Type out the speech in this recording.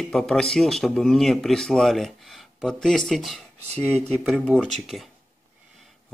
Попросил, чтобы мне прислали потестить все эти приборчики.